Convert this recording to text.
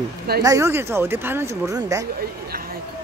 나 여기서 어디 파는지 모르는데.